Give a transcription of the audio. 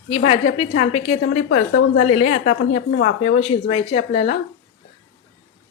ही भाजी आपली छानपैकी याच्यामध्ये परतवून झालेली आहे. आता आपण ही वाफेवर शिजवायची आपल्याला.